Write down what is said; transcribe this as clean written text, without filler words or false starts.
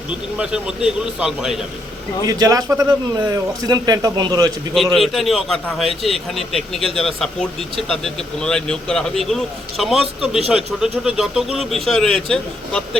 2-3 মাসের মধ্যে এগুলো সলভ হয়ে যাবে। এই জেলা হাসপাতালে অক্সিজেন প্ল্যান্টটা বন্ধ রয়েছে, বিকল রয়েছে। এটা নিয়েও কথা হয়েছে। এখানে টেকনিক্যাল যারা সাপোর্ট দিচ্ছে তাদেরকে পুনরায় নিয়োগ করা হবে। এগুলো সমস্ত বিষয়, ছোট ছোট যতগুলো বিষয় রয়েছে প্রত্যেক।